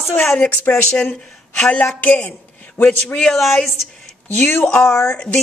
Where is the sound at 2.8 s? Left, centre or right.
Left.